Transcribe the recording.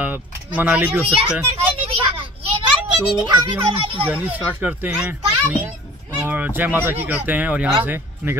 मनाली भी हो सकता है। तो अभी हम जर्नी स्टार्ट करते हैं अपनी और जय माता की करते हैं और यहाँ से निकल।